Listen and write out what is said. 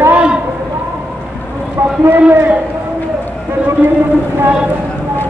Sus patrones del gobierno central.